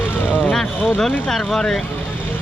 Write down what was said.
না শোধ হলি তারপরে।